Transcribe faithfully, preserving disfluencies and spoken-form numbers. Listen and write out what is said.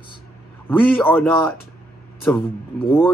We are not to worry.